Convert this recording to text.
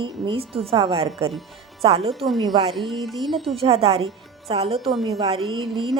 मीच तुझा वारकरी. चालतो मी वारी लीन तुझ्या दारी, चालतो मी वारी लीन.